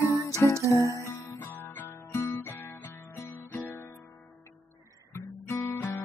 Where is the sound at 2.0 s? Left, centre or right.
Left.